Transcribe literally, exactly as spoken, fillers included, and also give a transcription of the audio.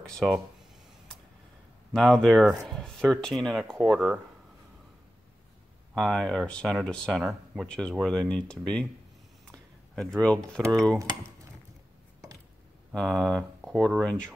So now they're thirteen and a quarter high or center to center, which is where they need to be. I drilled through a quarter inch.